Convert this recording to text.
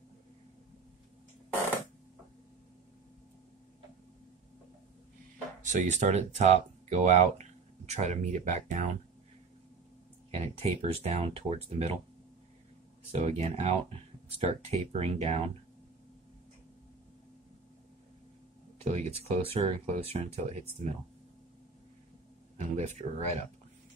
So you start at the top, go out, and try to meet it back down, and it tapers down towards the middle. So again, out, start tapering down until it gets closer and closer until it hits the middle. And lift right up.